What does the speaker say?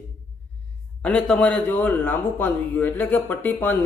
અને તમારે જો લાંબુ પાન ઉગ્યું એટલે કે પટ્ટી પાન.